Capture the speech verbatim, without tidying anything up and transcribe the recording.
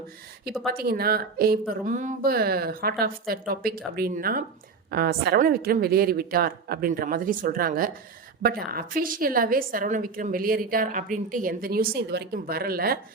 இப்போ பார்த்தீங்கன்னா, இப்போ ரொம்ப heart of the topic அப்படின்னா சரவண விக்ரம் வெளியேறி விட்டார் அப்படின்ற மாதிரி சொல்கிறாங்க. பட் அஃபிஷியலாகவே சரவண விக்ரம் வெளியேறிட்டார் அப்படின்ட்டு எந்த நியூஸும் இது வரைக்கும் வரலை.